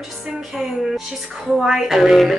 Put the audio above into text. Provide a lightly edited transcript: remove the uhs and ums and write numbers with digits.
I'm just thinking she's quite I mean,